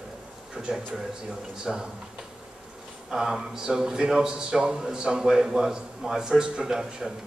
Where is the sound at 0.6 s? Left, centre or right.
Right.